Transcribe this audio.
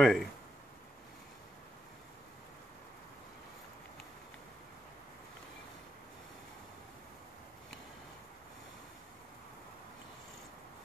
Way.